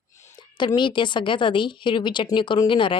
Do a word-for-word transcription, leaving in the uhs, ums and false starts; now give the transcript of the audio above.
तर मी इथे सगळ्यात आधी हिरवी चटणी करून घेणार आहे.